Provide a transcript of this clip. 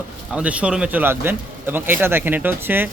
আমাদের শোরুমে চলে আসবেন। এবং এটা দেখেন, এটা হচ্ছে